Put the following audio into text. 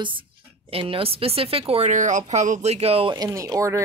In no specific order. I'll probably go in the order